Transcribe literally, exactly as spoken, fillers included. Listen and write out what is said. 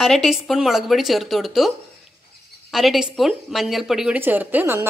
അര ടീസ്പൂൺ മുളക് പൊടി ചേർത്ത് കൊടുത്തു. അര ടീസ്പൂൺ മഞ്ഞൾപ്പൊടി കൂടി ചേർത്ത് നന്നായി.